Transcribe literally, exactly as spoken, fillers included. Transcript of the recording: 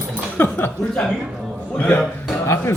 굴짜미? 어디야? 앞에.